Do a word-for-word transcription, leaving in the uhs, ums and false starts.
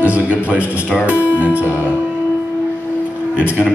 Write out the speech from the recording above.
This is a good place to start, and it's uh, it's gonna.